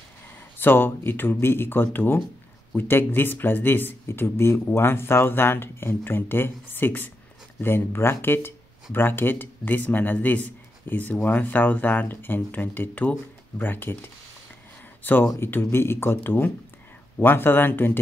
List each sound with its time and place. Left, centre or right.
0.6 s speech: left
15.3 s speech: left